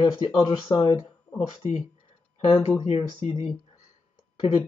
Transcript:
You have the other side of the handle here, see the pivot.